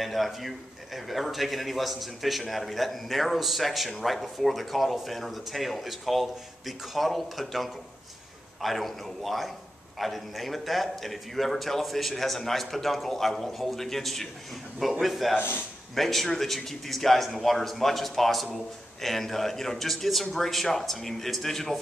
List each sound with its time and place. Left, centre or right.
0.0 s a man's voice: centre
15.3 s speech: left
15.9 s a man's voice: centre